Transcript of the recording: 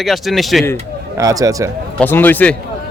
থেকে আসছেন নিশ্চয়ই? আচ্ছা আচ্ছা, পছন্দ হয়েছে?